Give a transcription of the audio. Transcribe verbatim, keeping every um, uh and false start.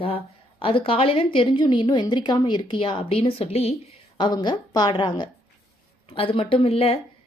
அது காலையிலன்னு தெரிஞ்சும் நீ இன்னும் எந்திரிக்காம இருக்கியா அப்படின்னு சொல்லி அவங்க பாடுறாங்க. அது மட்டும் இல்லை.